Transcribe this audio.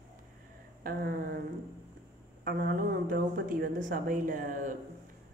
ஆனாலும் திரௌபதி வந்து சபையில்.